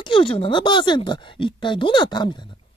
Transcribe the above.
97%は一体どなたみたいな。